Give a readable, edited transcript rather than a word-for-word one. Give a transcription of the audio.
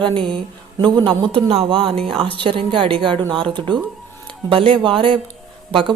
నువ్వు నమ్ముతున్నావా అని ఆశ్చర్యంగా అడిగాడు నారదుడు. భలే వారే.